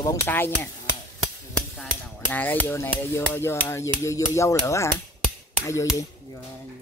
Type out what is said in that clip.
Bonsai nha. Này cái dừa này dừa dâu lửa hả? Hay dừa gì?